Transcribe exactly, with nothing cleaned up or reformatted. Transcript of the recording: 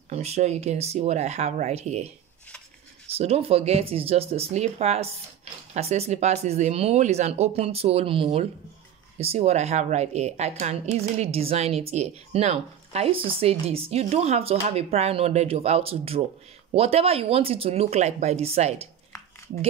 I'm sure you can see what I have right here. So don't forget, it's just a slippers. I say slippers is a mole, is an open toe mole. You see what I have right here? I can easily design it here. Now, I used to say this, you don't have to have a prior knowledge of how to draw. Whatever you want it to look like by the side,